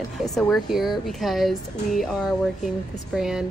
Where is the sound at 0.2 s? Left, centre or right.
Centre.